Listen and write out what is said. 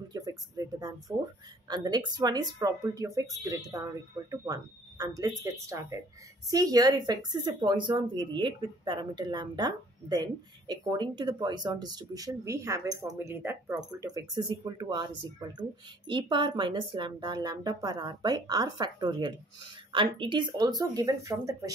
Of x greater than 4, and the next one is probability of x greater than or equal to 1. And let's get started. See here, if x is a Poisson variate with parameter lambda, then according to the Poisson distribution, we have a formula that probability of x is equal to r is equal to e power minus lambda lambda per r by r factorial. And it is also given from the question.